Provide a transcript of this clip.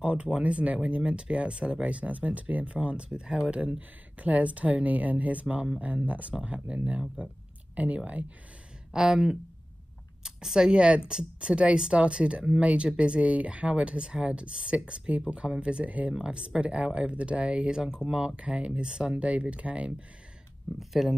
Odd one, isn't it, when you're meant to be out celebrating? I was meant to be in France with Howard and Claire's Tony and his mum, and that's not happening now. But anyway, so yeah, today started major busy. Howard has had 6 people come and visit him. I've spread it out over the day. His uncle Mark came, his son David came, Phil and